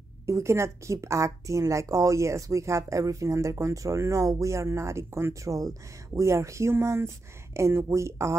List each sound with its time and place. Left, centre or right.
0.3 s speech: right